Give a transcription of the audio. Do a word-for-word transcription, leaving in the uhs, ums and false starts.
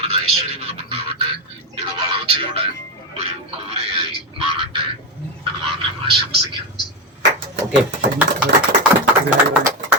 ഐശ്വര്യങ്ങളും ഉണ്ടാവട്ടെ. ഇത് വളർച്ചയുടെ ഒരു കൂരയായി മാറട്ടെ എന്ന് മാത്രം ആശംസിക്കുന്നു. ഓക്കെ.